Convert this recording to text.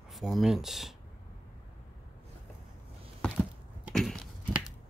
Performance.